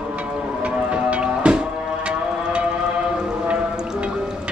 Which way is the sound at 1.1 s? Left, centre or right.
Right.